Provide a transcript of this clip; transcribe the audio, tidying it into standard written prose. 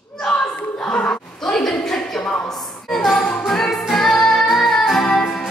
No, it's not. Don't even click your mouse. And all the worst nights.